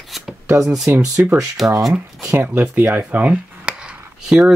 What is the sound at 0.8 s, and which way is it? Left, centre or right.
Speech, right.